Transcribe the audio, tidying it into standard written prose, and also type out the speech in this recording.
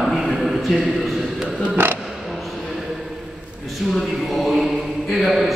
1972 forse nessuno di voi era presente.